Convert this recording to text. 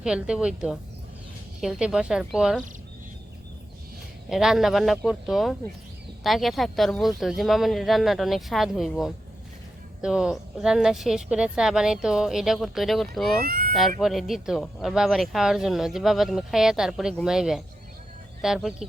খেলতে বইতো, খেলতে বসার পর রান্না বান্না করতো, তাকে থাকতো আর বলতো যে মামনির রান্নাটা অনেক স্বাদ হইব। তো রান্না শেষ করে চা বানাইতো, এটা করতো এটা করতো, তারপরে দিত ওর বাবারে খাওয়ার জন্য যে বাবা তুমি খাইয়া তারপরে ঘুমাইবে। তারপর কি।